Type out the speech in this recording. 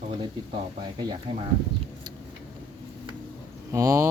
เขาก็เลยติดต่อไปก็อยากให้มา อ๋อ